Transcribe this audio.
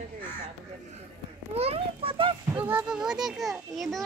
Mummy पता है, पापा वो देखो, ये दो।